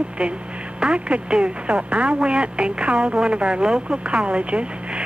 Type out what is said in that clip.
Something I could do. So I went and called one of our local colleges.